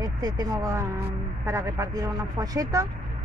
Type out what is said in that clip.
Tengo para repartir unos folletos.